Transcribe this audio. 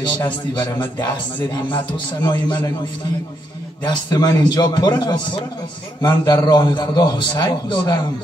نشستی برای من دست زدی، مدح و ثنای من گفتی، دست من اینجا پر است، من در راه خدا حسین دادم.